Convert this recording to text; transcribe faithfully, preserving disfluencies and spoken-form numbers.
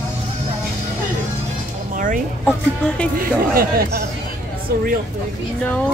Calamari. Oh my gosh. It's a real thing. No.